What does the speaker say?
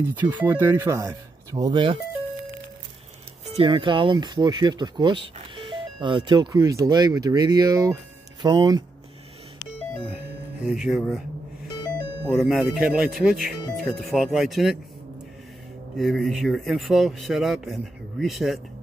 92,435. It's all there. Steering column, floor shift, of course. Tilt cruise delay with the radio, phone. Here's your automatic headlight switch. It's got the fog lights in it. Here is your info setup and reset.